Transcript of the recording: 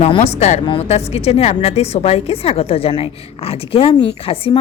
নমস্কার, মমতাজ কিচেনে আপনাদের সবাইকে স্বাগত জানাই। আজকে আমি খাসি।